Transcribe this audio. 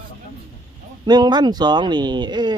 1,200 นี่ เอ๊